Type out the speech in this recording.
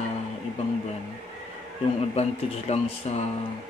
Ibang brand. Yung advantage lang sa